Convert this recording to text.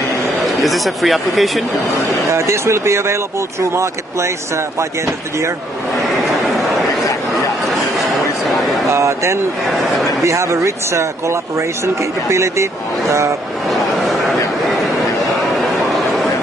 Is this a free application? This will be available through Marketplace by the end of the year. Then we have a rich collaboration capability.